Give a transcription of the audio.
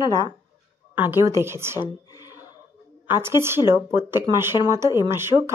আপনারা আগেও দেখেছেন। আজকে ছিল প্রত্যেক মাসের মতো এ মাসেও।